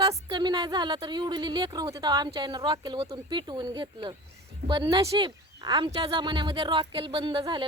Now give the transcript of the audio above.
त्रास कमी नाही झाला तर एवढी लेकरं होते तेव्हा आमच्या आईनं रॉकेल ओतून पिटवून घेतलं. पण नशीब आमच्या जमान्यामध्ये रॉकेल बंद झालं.